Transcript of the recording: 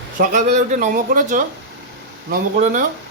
সকালবেলা উঠে নম করেছো? নম করে নাও।